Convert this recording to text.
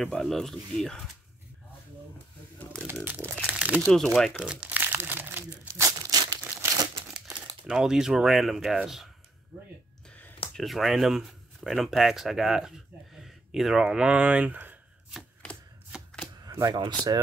Everybody loves Lugia. At least it was a white code. And all these were random, guys. Just random packs I got. Either online, like on sale.